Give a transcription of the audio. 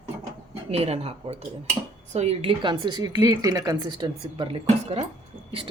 ನೀರನ್ನು ಹಾಕ್ಕೊಳ್ತಿದ್ದೀನಿ. ಸೊ ಇಡ್ಲಿ ಹಿಟ್ಟಿನ ಕನ್ಸಿಸ್ಟೆನ್ಸಿಗೆ ಬರಲಿಕ್ಕೋಸ್ಕರ ಇಷ್ಟು.